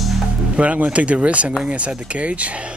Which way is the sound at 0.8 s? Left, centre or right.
Right.